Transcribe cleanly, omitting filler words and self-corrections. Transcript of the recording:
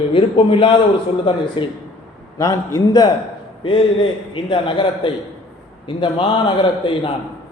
விருப்பம் இல்லாத ஒரு சொல்லு தான் யஸ்ரிப். நான் இந்த பேரிலே இந்த நகரத்தை, இந்த மாநகரத்தை நான்